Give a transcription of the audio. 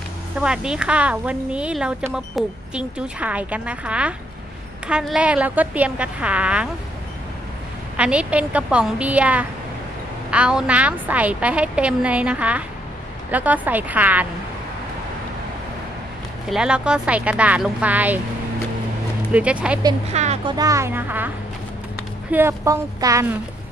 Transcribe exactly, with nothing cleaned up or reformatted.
สวัสดีค่ะ วันนี้เราจะมาปลูกจิงจูฉ่ายกันนะคะ ขั้นแรกเราก็เตรียมกระถาง อันนี้เป็นกระป๋องเบียร์ เอาน้ำใส่ไปให้เต็มเลยนะคะ แล้วก็ใส่ถ่าน เสร็จแล้วเราก็ใส่กระดาษลงไป หรือจะใช้เป็นผ้าก็ได้นะคะ เพื่อป้องกัน